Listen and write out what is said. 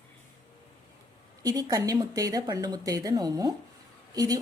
ఇది కన్నె ముత్తైద పండు ముత్తైద నోము. ఇది.